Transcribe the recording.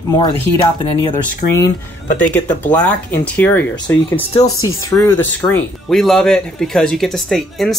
More of the heat out than any other screen, but they get the black interior, so you can still see through the screen. We love it because you get to stay inside.